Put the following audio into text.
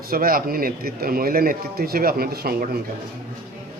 লোকসভায় আপনি নেতৃত্ব, মহিলা নেতৃত্ব হিসেবে আপনাদের সংগঠন কেমন?